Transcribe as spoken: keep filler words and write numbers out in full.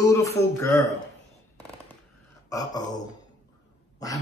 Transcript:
Beautiful girl. Uh-oh. Why